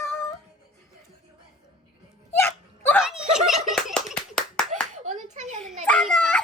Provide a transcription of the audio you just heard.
야! 오늘 찬이 오는 날이니까.